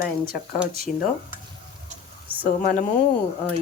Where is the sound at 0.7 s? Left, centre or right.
Left.